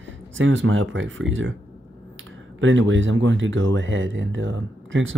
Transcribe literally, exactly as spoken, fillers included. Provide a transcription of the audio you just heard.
Same as my upright freezer. But anyways, I'm going to go ahead and uh, drink some.